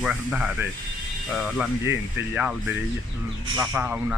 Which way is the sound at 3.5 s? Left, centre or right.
Centre.